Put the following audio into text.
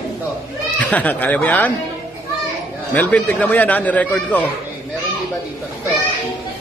Ito. Kaya mo yan? Melvin, tignan mo yan ha, ni-record ko. Okay, meron di ba dito? Ito.